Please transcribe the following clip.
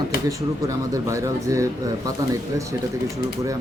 থেকে শুরু করে আমাদের ভাইরাল যে পাতা নেকলেস সেটা থেকে শুরু করে।